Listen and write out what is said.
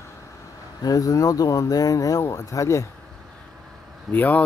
There's another one there now, I tell you. We all